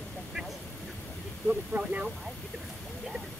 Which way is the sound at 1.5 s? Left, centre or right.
Right.